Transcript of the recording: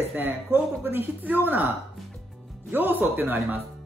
ですね、広告に必要な要素っていうのがあります。